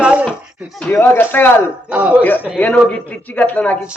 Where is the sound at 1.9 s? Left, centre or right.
Centre.